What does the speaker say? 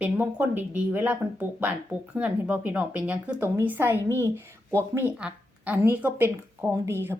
เป็นมงคลดีๆ เวลาเพิ่นปลูกบ้านปลูกเฮือนเห็นบ่พี่น้องเป็นหยังคือต้องมีไส้มีกวกมีอัก อันนี้ก็เป็นของดีค่ะ